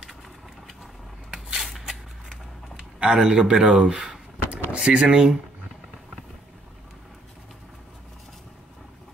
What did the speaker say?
Add a little bit of seasoning.